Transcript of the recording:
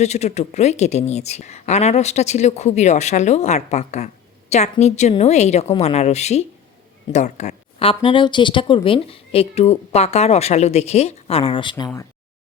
ছোটো টুকরোয় কেটে নিয়েছি। আনারসটা ছিল খুবই রসালো আর পাকা। চাটনির জন্য এই রকম আনারসই দরকার। আপনারাও চেষ্টা করবেন একটু পাকা রসালো দেখে আনারস নেওয়ার।